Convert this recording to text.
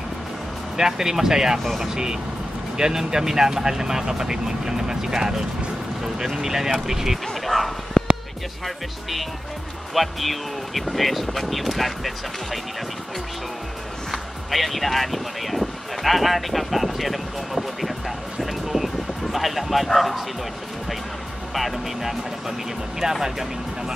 Hindi, actually masaya ako kasi ganun kami namahal ng mga kapatid mo, hindi lang naman si Carol. So ganun nila na-appreciate yung ginawa ko. They're just harvesting what you invest, what you planted sa buhay nila before. So ngayon inaani mo na yan. At aani ka pa kasi alam kong mabuti kang tao. Alam kong mahal na mahal mo rin si Lord sa buhay mo. Kung paano mo minamahal ang pamilya mo. Minamahal kami na.